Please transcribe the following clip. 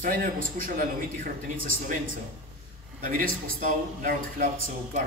Vztrajno je poskušala lomiti hrbtenice Slovencev, da bi res postal narod hlapcev.